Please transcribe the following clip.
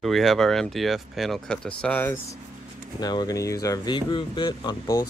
So we have our MDF panel cut to size. Now we're gonna use our V-groove bit on both